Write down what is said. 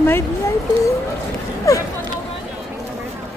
My VIP.